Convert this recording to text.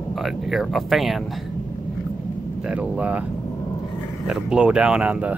A fan that'll blow down on the